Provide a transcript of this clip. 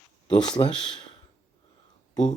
Dostlar, bu